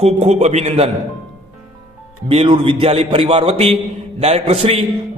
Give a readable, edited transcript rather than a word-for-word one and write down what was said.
ખૂબ ખૂબ અભિનંદન. બેલુર વિદ્યાલય પરિવાર વતી ડાયરેક્ટર શ્રી.